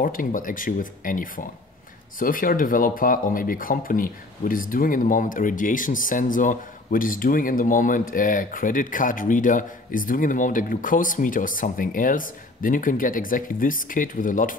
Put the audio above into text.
But actually with any phone. So if you're a developer or maybe a company which is doing in the moment a radiation sensor, which is doing in the moment a credit card reader, is doing in the moment a glucose meter or something else, then you can get exactly this kit with a lot of